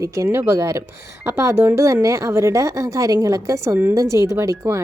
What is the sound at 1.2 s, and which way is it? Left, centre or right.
Speech, right.